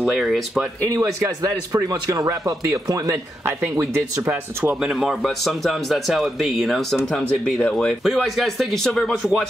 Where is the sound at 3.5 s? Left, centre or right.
Right.